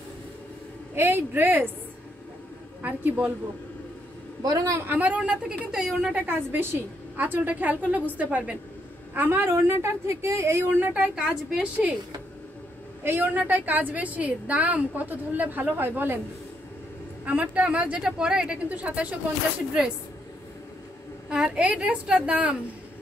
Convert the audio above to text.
এই ড্রেস আর কি বলবো, বরং আমার ওড়না থেকে কিন্তু এই ওড়নাটা কাজ বেশি। আঁচলটা খেয়াল করলে বুঝতে পারবেন, আমার ওড়নাটার থেকে এই ওড়নাটায় কাজ বেশি, এই ওড়নাটায় কাজ বেশি। দাম কত ধরলে ভালো হয় বলেন? আমার যেটা পরা এটা কিন্তু 2750-এর ড্রেস, আর এই ড্রেসটার দাম।